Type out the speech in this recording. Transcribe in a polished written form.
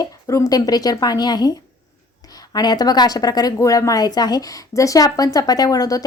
Room temperature पाणी आहे. आणि आता बघा अशा प्रकारे गोळा मळायचा आहे. जसे आपण चपात्या बनवतो.